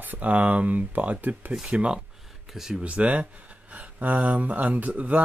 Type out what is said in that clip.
But I did pick him up because he was there. And that